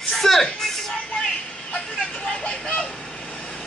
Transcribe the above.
6. The wrong way. I threw that the wrong way. No.